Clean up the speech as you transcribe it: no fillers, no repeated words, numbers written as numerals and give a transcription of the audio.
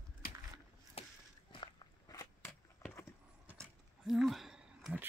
Well, that